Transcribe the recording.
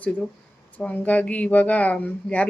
So ಹಂಗಾಗಿ ಇವಾಗ ಯಾರು.